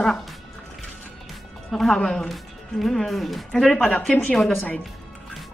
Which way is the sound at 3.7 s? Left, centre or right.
Centre.